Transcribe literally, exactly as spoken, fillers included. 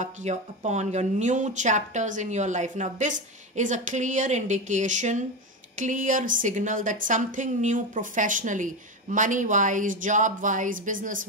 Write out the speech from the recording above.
Your, upon your new chapters in your life. Now, this is a clear indication, clear signal that something new professionally, money-wise, job-wise, business.